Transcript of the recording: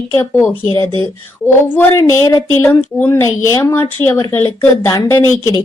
போகிறது. ஒவ்வொரு நேரத்திலும் உன்னை ஏமாற்றியவர்களுக்கு தண்டனை கிடைக்கும்.